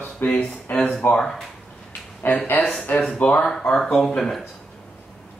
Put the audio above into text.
Space S bar and S S bar are complement.